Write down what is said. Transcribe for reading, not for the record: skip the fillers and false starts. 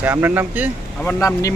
আপনার নাম কি? আমার নাম।